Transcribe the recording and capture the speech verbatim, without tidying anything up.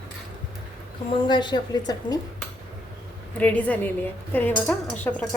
खमंग अशी आपली चटणी रेडी झालेली आहे. तर हे बघा, अशा प्रकारे.